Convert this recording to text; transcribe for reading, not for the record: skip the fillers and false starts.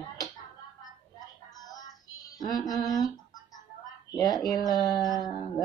Ya ilah.